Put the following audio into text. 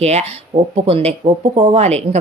ఒప్పుకుంది, ఒప్పుకోవాలి. ఇంకా.